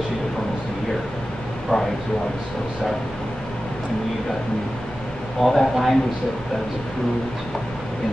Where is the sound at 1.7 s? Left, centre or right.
Left.